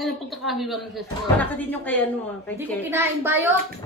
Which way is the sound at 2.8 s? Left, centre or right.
Centre.